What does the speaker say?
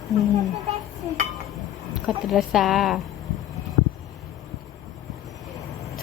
కొత్త డ్రెస్సా?